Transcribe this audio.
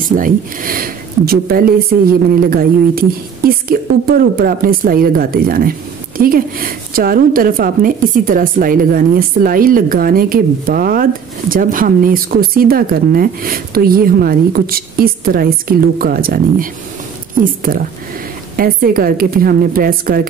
सिलाई जो पहले से ये मैंने लगाई हुई थी, इसके ऊपर ऊपर आपने सिलाई लगाते जाना है, ठीक है। चारों तरफ आपने इसी तरह सिलाई लगानी है। सिलाई लगाने के बाद जब हमने इसको सीधा करना है तो ये हमारी कुछ इस तरह इसकी लुक आ जानी है, इस तरह ऐसे करके फिर हमने प्रेस करके।